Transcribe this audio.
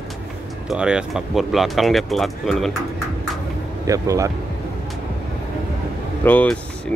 Untuk area spakbor belakang dia pelat teman-teman, dia pelat. Terus ini